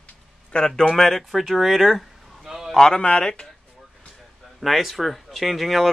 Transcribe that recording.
Got a Dometic refrigerator, automatic, nice for changing